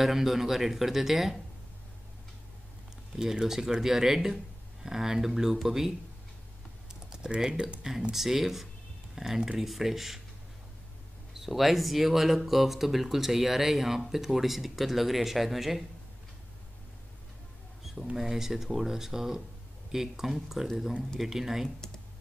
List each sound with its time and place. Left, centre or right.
0.0 s speech: centre
3.2 s speech: centre
6.9 s typing: centre
8.1 s speech: centre
11.3 s speech: centre
18.1 s speech: centre
21.6 s speech: centre